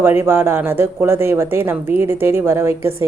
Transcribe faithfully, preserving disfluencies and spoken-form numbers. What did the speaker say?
வழிபாடானது குலதெய்வத்தை நம் வீடு தேடி வர வைக்க.